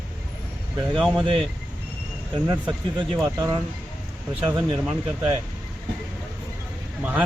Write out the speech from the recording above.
बेळगावमध्ये कन्नड सक्तीचं जे वातावरण प्रशासन निर्माण करत आहे.